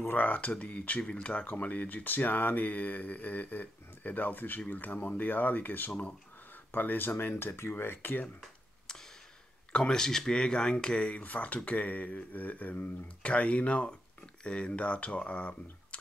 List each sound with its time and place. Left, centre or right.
0.2 s speech: left
1.5 s speech: left
7.7 s speech: left
9.7 s speech: centre